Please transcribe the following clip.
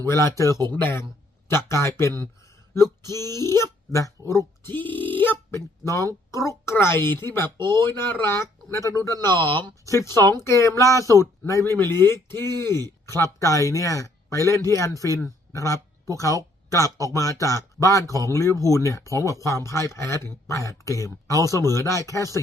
เวลาเจอหงแดงจะกลายเป็นลูกเจี๊ยบนะลูกเจี๊ยบเป็นน้องกรุกไก่ที่แบบโอ้ยน่ารักน่าทะนุถนอม 12 เกมล่าสุดในพรีเมียร์ลีกที่คลับไก่เนี่ยไปเล่นที่แอนฟิลด์นะครับ พวกเขากลับออกมาจากบ้านของลิเวอร์พูลเนี่ยพร้อมกับความพ่ายแพ้ถึง 8 เกม เอาเสมอได้แค่